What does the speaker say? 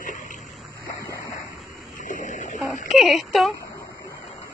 ¿Qué es esto?